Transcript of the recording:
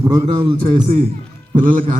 ప్రోగ్రాంలు చేసి పిల్లలకి.